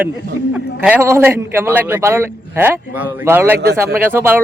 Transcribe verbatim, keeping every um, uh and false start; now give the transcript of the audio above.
খায়া বলেন কেমন লাগলো? ভালো? হ্যাঁ, ভালো লাগতেছে। আপনার কাছেও ভালো।